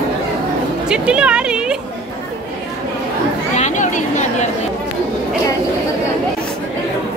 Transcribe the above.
ചുറ്റിലും ആര്? ഞാനും അവിടെ ഇരുന്ന് മതിയായിരുന്നു.